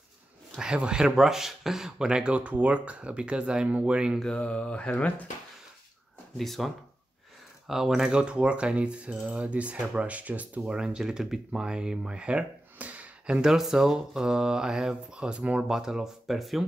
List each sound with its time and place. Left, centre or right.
0.6 s speech: centre
4.4 s speech: centre
6.3 s speech: centre; by 10.6 s right
10.6 s speech: centre
13.4 s speech: centre
15.7 s speech: centre